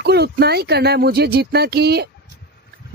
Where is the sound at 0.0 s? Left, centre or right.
Right.